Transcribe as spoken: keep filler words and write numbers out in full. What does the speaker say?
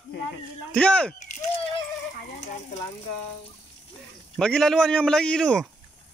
Tiga. Bagi laluan yang berlari tu.